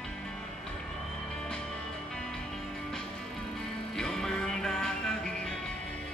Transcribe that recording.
Ti ho mandata via.